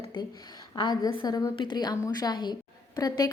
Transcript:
आज सर्व पितृ अमावस्या आहे. प्रत्येक.